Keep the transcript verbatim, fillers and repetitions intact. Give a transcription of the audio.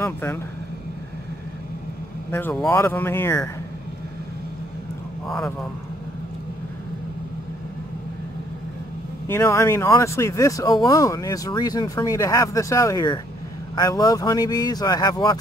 Something. There's a lot of them here. A lot of them. You know, I mean, honestly, this alone is a reason for me to have this out here. I love honeybees. I have lots